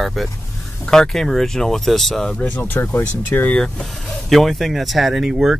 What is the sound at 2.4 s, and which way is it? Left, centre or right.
Speech, left.